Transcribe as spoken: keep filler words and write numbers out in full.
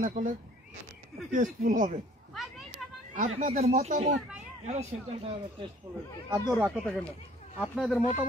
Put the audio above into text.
করলে টেস্টফুল হবে। আপনাদের মতামত আব্দুর রাখো কেন? আপনাদের মতামত।